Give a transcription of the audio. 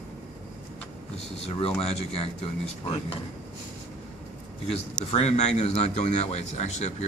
This is a real magic act doing this part here. Because the foramen magnum is not going that way, it's actually up here.